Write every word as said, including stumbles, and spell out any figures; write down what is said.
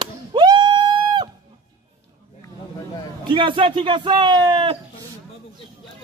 Thik ase, thik ase.